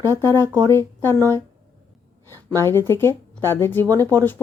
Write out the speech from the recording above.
তারা করে তা নয়, বাইরে থেকে তাদের জীবনে পরস্পর।